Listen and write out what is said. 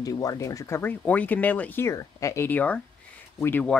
Do water damage recovery, or you can mail it here at ADR. We do water.